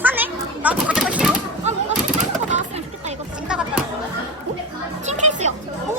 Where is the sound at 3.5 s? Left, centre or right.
Centre.